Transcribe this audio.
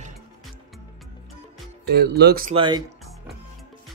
It looks like